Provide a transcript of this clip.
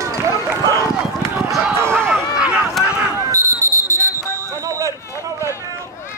Time out red. Time out red.